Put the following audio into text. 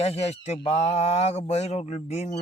వేసేస్తే బాగా బై రోడ్లు భీములు.